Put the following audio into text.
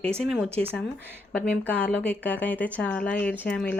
చెప్పేసి మేము వచ్చేసాము. బట్ మేము కార్లోకి ఎక్కాక అయితే చాలా ఏడ్చాము.